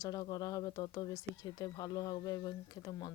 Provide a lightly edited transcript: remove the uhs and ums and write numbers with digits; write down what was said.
করা হবে তত বেশি খেতে ভালো হবে এবং খেতে মজা।